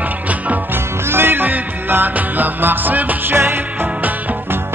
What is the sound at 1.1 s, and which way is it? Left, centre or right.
Music, right.